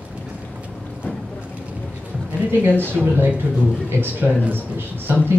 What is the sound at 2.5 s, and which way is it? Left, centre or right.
A woman's voice, right.